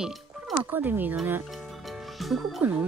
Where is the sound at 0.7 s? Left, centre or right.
Right.